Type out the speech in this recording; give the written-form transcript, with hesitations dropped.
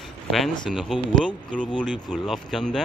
Fans in the whole world globally who love Gundam.